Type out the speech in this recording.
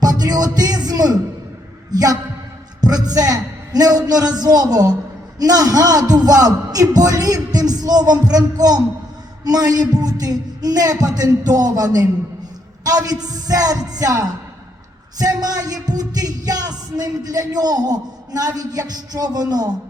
Патріотизм, як про це неодноразово нагадував і болів тим словом Франком, має бути не патентованим, а від серця. Це має бути ясним для нього, навіть якщо воно.